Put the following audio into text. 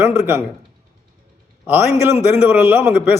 இருக்காங்க. ஆங்கிலம் தெரிந்தவரெல்லாம் அங்கே பேச.